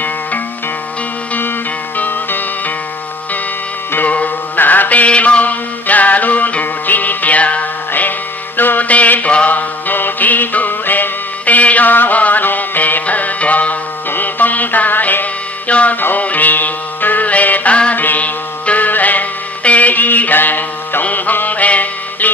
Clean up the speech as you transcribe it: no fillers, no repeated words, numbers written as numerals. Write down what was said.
Lu na bê mong cha lu lu chi tia e lu tê tua mu chi tu e tê yo wa no bê phơ tua mung phong ta e yo thâu li tư e ta li tư e tê y ràng trong hông e.